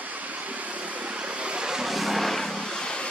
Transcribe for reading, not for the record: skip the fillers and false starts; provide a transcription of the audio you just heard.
(no speech)